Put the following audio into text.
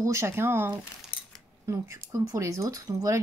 Chacun, hein. Donc comme pour les autres. Donc voilà.